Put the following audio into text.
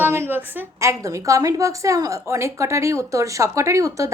Comment বক্সে। একদমই comment বক্সে অনেক কটারই উত্তর, সব কটারই উত্তর।